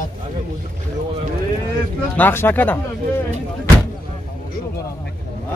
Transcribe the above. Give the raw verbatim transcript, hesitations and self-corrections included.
Нақш накардам.